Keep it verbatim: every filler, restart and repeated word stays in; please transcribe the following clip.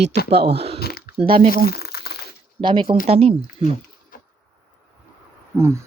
Dito pa oh. Ang dami kong dami kong tanim. Hmm. Hmm.